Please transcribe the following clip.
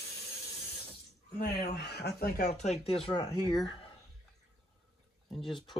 Now, I think I'll take this right here and just put